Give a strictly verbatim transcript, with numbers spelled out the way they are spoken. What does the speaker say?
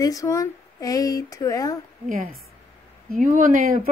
This one, A to L. Yes. You wanna.